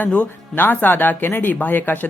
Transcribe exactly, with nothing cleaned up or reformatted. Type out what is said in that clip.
ಅಂದು ನಾಸಾದ ಕೆನಡಿ ಬಾಹ್ಯಾಕಾಶ.